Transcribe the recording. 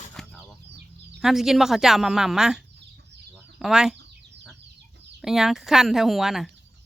ห้ามสิกินบ่ข้าวเจ้ามาหม่ำมา มาไว้ เป็นหยังคือขั้นแถวหัวน่ะ